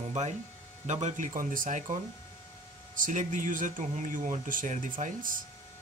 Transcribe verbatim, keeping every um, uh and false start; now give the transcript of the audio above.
Mobile. Double click on this icon. Select the user to whom you want to share the files.